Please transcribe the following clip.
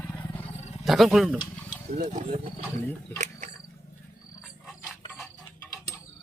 झाकण खोलून ठेव.